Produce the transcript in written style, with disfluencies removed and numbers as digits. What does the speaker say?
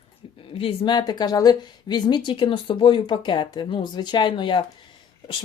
Візьмете, каже, але візьміть тільки з собою пакети. Ну, звичайно, я.